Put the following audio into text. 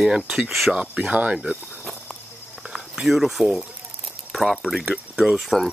Antique shop behind it. Beautiful property goes from